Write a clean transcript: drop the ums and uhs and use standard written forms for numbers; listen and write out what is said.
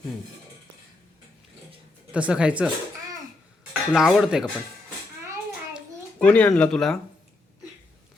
तसं खायचं. तुला आवडतंय का पण? कोणी आणला तुला?